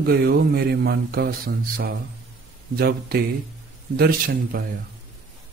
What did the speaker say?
गयो मेरे मन का संसार, जब ते दर्शन पाया।